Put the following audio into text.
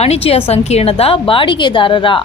ವಾಣಿಜ್ಯ ಸಂಕೀರ್ಣದ ಬಾಡಿಗೆದಾರರ.